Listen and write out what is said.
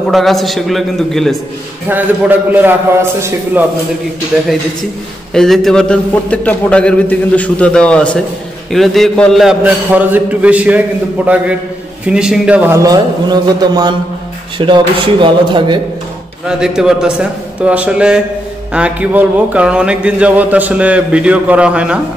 Product আছে সেগুলো কিন্তু গ্লেজ। এখানে যে প্রোডাক্টগুলো রাখা আছে সেগুলো আপনাদেরকে একটু দেখাই দিচ্ছি। এই দেখতে পাচ্ছেন প্রত্যেকটা প্রোডাক্টের ভিতরে কিন্তু সুতা দেওয়া আছে। এগুলো দিয়ে করলে আপনার খরচ একটু বেশি হয়, কিন্তু প্রোডাক্টের ফিনিশিংটা ভালো হয়, গুণগত মান সেটা অবশ্যই ভালো থাকে। আপনারা দেখতে পারতেছেন। তো আসলে কি বলবো, কারণ অনেক দিন যাবত আসলে ভিডিও করা হয় না।